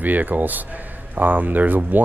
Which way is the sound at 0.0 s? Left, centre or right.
Right.